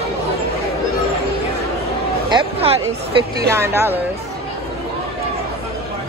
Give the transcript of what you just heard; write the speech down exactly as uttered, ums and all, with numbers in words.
Epcot is fifty-nine dollars.